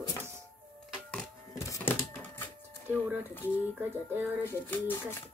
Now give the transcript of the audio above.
Cállate ahora, jadi, cállate ahora, jadi, cállate.